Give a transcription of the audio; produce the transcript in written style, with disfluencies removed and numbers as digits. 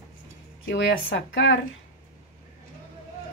Que voy a sacar.